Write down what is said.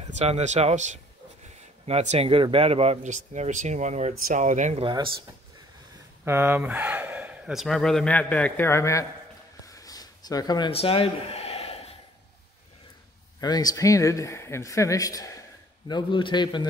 It's on this house. I'm not saying good or bad about it, I'm just never seen one where it's solid and glass. That's my brother Matt back there. Hi, Matt. So coming inside, everything's painted and finished. No blue tape in